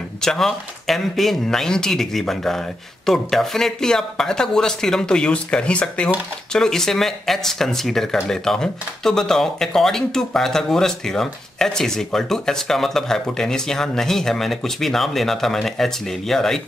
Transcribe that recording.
जहां M पे 90 degree बन रहा है, तो डेफिनेटली आप पाइथागोरस थ्योरम तो यूज कर ही सकते हो। चलो इसे मैं h consider कर लेता हूं। तो बताओ according to Pythagoras theorem h is equal to, h का मतलब हाइपोटेनियस यहां नहीं है, मैंने कुछ भी नाम लेना था मैंने h ले लिया, राइट।